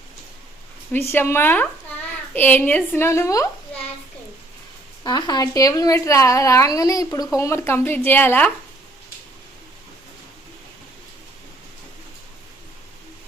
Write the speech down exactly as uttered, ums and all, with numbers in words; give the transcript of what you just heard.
విషమ్మ, ఏం చేస్తున్నావు నువ్వు? ఆహా, టేబుల్ మీద రా రాగానే ఇప్పుడు హోంవర్క్ కంప్లీట్ చేయాలా?